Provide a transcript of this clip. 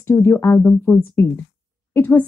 Studio album Full Speed. It was